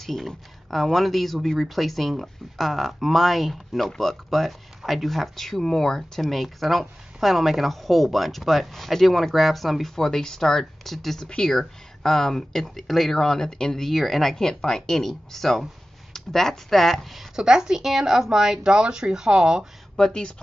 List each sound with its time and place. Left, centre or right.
0.0 s speech: centre
13.8 s speech: centre
14.3 s speech: centre
17.4 s speech: centre
20.0 s speech: left